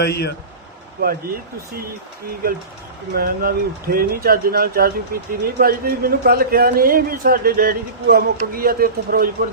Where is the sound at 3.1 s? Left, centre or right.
Right.